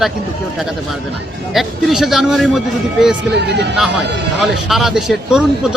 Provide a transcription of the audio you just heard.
কিন্তু কেউ ঠেকাতে পারবে না। 31শে জানুয়ারির মধ্যে যদি পে স্কেলের গেজেট না হয়, তাহলে সারা দেশের তরুণ প্রজন্ম।